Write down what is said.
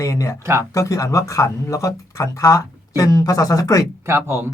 เนี่ย ครับ ก็คืออ่านว่าขันแล้วก็ขันธะเป็นภาษาสันสกฤต ครับผม